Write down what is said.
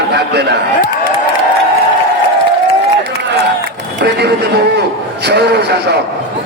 থাকবে না। পৃথিবীতে বহু স্বৈর শাসক।